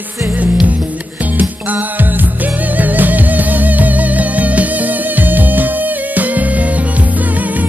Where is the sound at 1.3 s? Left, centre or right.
Right.